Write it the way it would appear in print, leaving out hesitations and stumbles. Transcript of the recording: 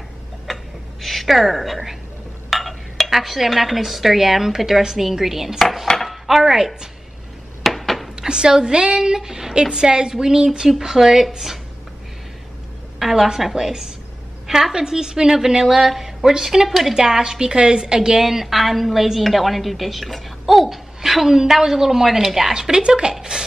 Stir. Actually, I'm not gonna stir yet. I'm gonna put the rest of the ingredients. All right. So then it says we need to put, I lost my place, half a teaspoon of vanilla. We're just gonna put a dash because, again, I'm lazy and don't wanna do dishes. Oh, that was a little more than a dash, but it's okay.